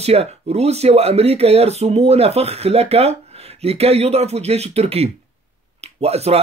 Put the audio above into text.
روسيا وأمريكا يرسمون فخ لك لكي يضعفوا الجيش التركي. وإسرائيل.